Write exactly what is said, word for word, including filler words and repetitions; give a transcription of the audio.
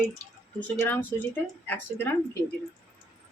দুশো গ্রাম সুজিতে একশো গ্রাম ঘি দিলাম।